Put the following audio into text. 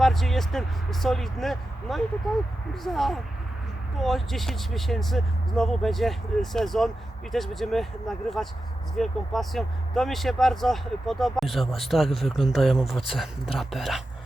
Bardziej jestem solidny. No i tutaj za po 10 miesięcy znowu będzie sezon i też będziemy nagrywać z wielką pasją. To mi się bardzo podoba. Zobacz, tak wyglądają owoce drapera.